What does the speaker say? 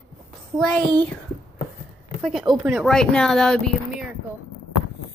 Play. If I can open it right now, that would be a miracle.